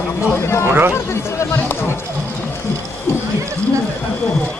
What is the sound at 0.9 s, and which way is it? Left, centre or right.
Speech, left.